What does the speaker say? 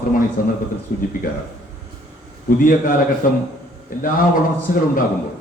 മാത്രമാണ് ഈ സന്ദർഭത്തിൽ സൂചിപ്പിക്കാറുള്ളത്. പുതിയ കാലഘട്ടം എല്ലാ വളർച്ചകളുണ്ടാകുമ്പോൾ.